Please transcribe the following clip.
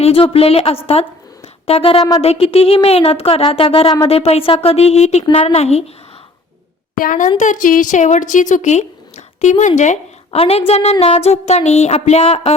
झोपलेले असतात. त्या घरामध्ये कितीही मेहनत करा, त्या घरामध्ये पैसा कधीही टिकणार नाही. त्यानंतरची शेवटची चुकी ती म्हणजे अनेक जणांना झोपताना आपल्या